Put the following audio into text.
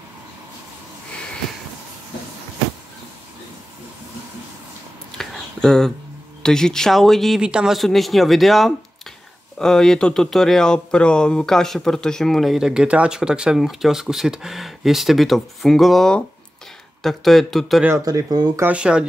Takže čau lidi, vítám vás u dnešního videa. Je to tutoriál pro Lukáše, protože mu nejde GTAčko, tak jsem chtěl zkusit, jestli by to fungovalo. Tak to je tutoriál tady pro Lukáše.